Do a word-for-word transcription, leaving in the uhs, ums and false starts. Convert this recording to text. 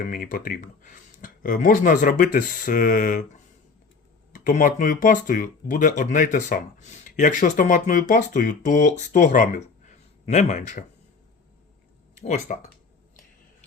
Мені потрібно. Е, Можна зробити з е, томатною пастою, буде одне й те саме. Якщо з томатною пастою, то сто грамів, не менше. Ось так.